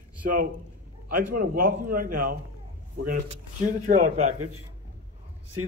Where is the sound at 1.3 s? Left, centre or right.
Right.